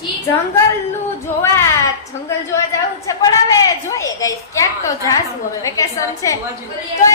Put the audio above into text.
જંગલ જોવા જવું છે, પણ હવે જોઈએ ગાઈસ, ક્યાંક તો જાશું. હવે વેકેશન છે તો.